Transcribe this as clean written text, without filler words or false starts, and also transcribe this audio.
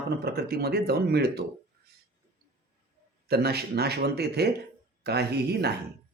आपण प्रकृतीमध्ये जाऊन मिळतो. तर नाशवंत इथे काहीही नाही.